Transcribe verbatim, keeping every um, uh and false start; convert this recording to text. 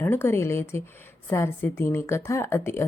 કરી લે છે. સાર સિદ્ધિની કથા અતિ.